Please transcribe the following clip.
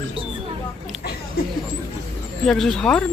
Як же ж гарно.